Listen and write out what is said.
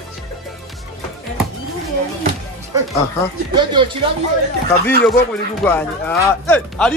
Aha. Kaviiri ogwokubiri gugwanye. Ali.